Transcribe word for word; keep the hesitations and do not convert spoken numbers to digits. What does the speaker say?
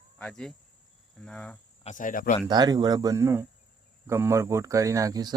આજે. અને આ સાઈડ આપણું અંધાર્યું બરાબરનું ગમ્મર ગોટ કરી નાખ્યું છે.